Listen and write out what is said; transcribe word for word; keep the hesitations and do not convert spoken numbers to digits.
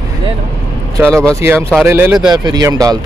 ले लो। चलो बस ये हम सारे ले लेते हैं, फिर ये हम डालते।